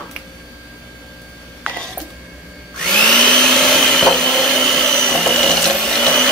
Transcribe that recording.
(no speech)